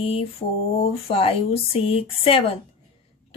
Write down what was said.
4, 5, 6, 7.